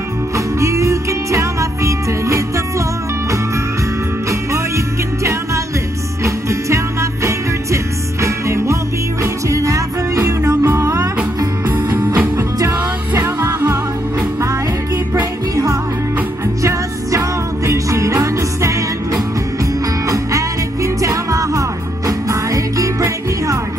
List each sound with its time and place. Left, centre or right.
0.6 s music: right
4.3 s music: right
11.6 s music: right
13.1 s music: right
15.5 s music: right
17.6 s music: right
20.1 s music: right